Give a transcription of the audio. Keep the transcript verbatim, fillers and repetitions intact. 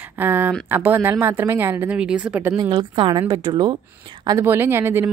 അപ്പോൾ എന്നാൽ മാത്രമേ ഞാനിടുന്ന വീഡിയോസ് പെട്ടെന്ന് നിങ്ങൾക്ക് കാണാൻ പറ്റുള്ളൂ. അതുപോലെ ഞാനിതിന്.